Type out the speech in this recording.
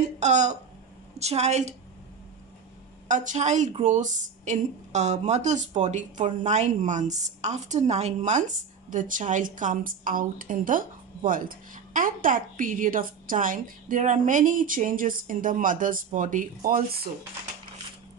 A child grows in a mother's body for 9 months. After 9 months, the child comes out in the world. At that period of time, there are many changes in the mother's body also.